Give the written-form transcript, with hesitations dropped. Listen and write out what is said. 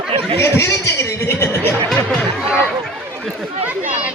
কে ধীরে চেংড়ি।